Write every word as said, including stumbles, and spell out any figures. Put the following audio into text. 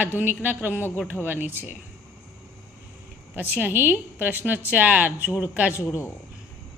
આધુનિકના ક્રમમાં ગોઠવવાની છે. પછી અહીં પ્રશ્ન ચાર, જોડકા જોડો.